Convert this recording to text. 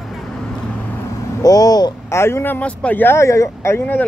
Oh, hay una más para allá y hay una de